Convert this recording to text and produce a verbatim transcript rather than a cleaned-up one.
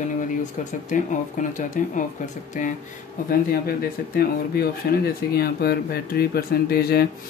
करने के बाद यूज़ कर सकते हैं, ऑफ करना चाहते हैं ऑफ कर सकते हैं। और फ्रेंड्स यहाँ पे आप देख सकते हैं और भी ऑप्शन है, जैसे कि यहाँ पर बैटरी परसेंटेज है।